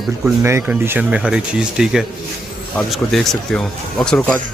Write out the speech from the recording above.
बिल्कुल नए कंडीशन में हर एक चीज़, ठीक है। आप इसको देख सकते हो। अक्सर औक़ात।